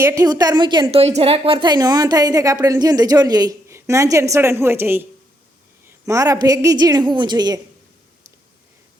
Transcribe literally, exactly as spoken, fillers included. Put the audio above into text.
એઠી ઉતાર મૂકીએ ને તોય જરાક વાર થાય ને હં થાય થાય કે આપણે થયું ને તો જો લ્યો, નાંજે ને સડન હુવે જાય. મારા ભેગી જીણ હોવું જોઈએ.